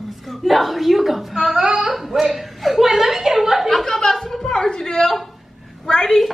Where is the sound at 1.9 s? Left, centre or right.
Centre.